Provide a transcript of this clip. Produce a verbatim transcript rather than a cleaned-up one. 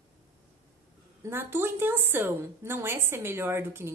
Na tua intenção não é ser melhor do que ninguém.